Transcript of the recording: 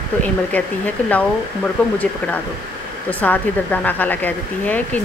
तो एमल कहती है कि लाओ उमर को मुझे पकड़ा दो। तो साथ ही दर्दाना खाला कह देती है कि।